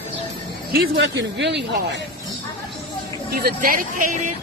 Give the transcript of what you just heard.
He's working really hard. He's a dedicated